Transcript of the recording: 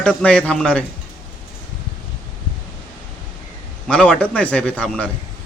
वाटत नाही हे थांबणार आहे. मला वाटत नाही साहेब हे थांबणार आहे.